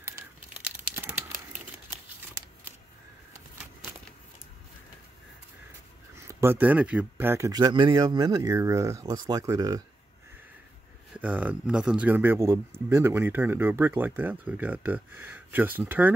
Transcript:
But then if you package that many of them in it, you're less likely to, nothing's going to be able to bend it when you turn it into a brick like that. So we've got Justin Turner.